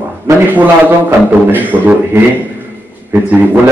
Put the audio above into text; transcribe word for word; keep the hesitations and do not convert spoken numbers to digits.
Manipur la jong kan to ne ko do he he chi.